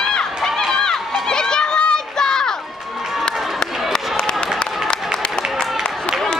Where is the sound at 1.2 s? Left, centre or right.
Left.